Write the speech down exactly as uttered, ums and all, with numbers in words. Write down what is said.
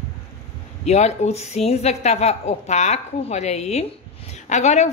E olha o cinza que tava opaco, olha aí. Agora eu